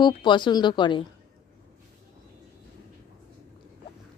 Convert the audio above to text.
খুব পছন্দ করে।